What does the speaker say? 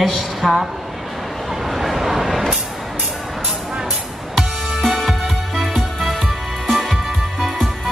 ครับ